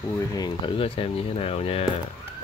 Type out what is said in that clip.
Khui hàng thử coi xem như thế nào nha.